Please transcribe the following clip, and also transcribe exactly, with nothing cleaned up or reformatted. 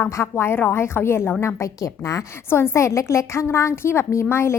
พักไว้รอให้เขาเย็นแล้วนำไปเก็บนะ ส่วนเศษเล็ก ๆ ข้างล่างที่แบบมีไหม้